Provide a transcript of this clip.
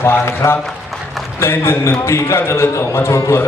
ควายครับ ในหนึ่งปีก็เจริญออกมาโชว์ตัว